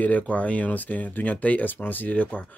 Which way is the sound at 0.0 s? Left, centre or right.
Left.